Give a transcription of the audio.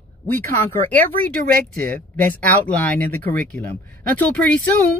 We conquer every directive that's outlined in the curriculum. Until pretty soon,